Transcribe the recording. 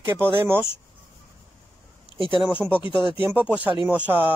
Que podemos y tenemos un poquito de tiempo, pues salimos a